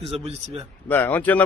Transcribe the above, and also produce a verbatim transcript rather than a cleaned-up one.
Не забудет тебя. Да, он тебя на.